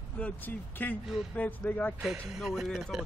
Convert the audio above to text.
Little Chief Keef, you a bitch, nigga. I catch you, you know what it is. I'm a